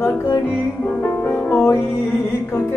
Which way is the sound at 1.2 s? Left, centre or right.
Left.